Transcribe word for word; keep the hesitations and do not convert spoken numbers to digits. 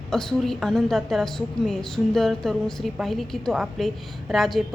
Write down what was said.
असुरी आनंदात त्याला सुख मिळे. सुंदर तरुण स्त्री पाहिली की तो आपले राजेपण.